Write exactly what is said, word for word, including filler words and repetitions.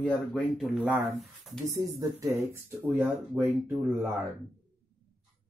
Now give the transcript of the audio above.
We are going to learn. This is the text we are going to learn.